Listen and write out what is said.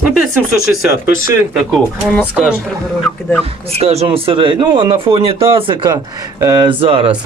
Ну, 5760, пиши таку, Воно скажемо середню. Ну, а на фоні тазика зараз.